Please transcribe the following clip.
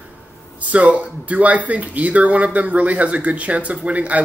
So, do I think either one of them really has a good chance of winning? I